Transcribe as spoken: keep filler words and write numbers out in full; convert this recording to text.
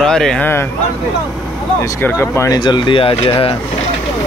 आ रहे हैं, इस करके पानी जल्दी आ जाए है।